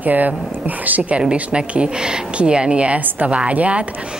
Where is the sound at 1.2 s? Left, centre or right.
Centre.